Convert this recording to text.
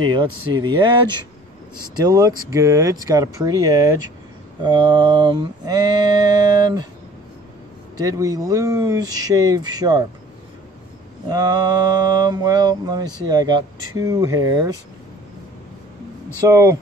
Let's see, the edge still looks good. It's got a pretty edge. And did we lose ShaveSharp? Well, let me see. I got two hairs. So